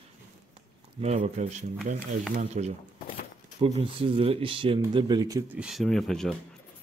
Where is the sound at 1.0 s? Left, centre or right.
Right.